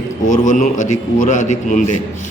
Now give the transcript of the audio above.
ಓರ್ವನು ಅಧಿಕ ಊರ ಅಧಿಕ ಮುಂದೆ.